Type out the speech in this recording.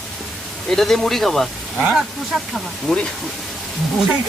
এটা দিয়ে মুড়ি খাবা? হ্যাঁ, প্রসাদ খাবা। মুড়ি। মুড়ি।